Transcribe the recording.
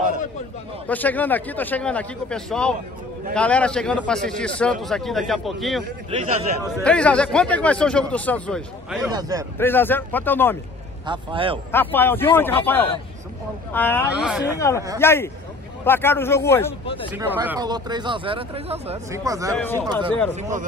Tô chegando aqui com o pessoal. Galera chegando pra assistir Santos aqui daqui a pouquinho. 3-0. 3-0. Quanto é que vai ser o jogo do Santos hoje? 3-0. 3-0. Qual é o teu nome? Rafael. Rafael, de onde, Rafael? São Paulo. Ah, aí sim, galera. E aí? Placar do jogo hoje? Se meu pai falou 3-0, é 3-0. 5-0. 5-0.